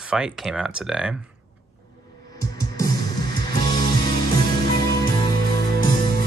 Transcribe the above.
Fight came out today.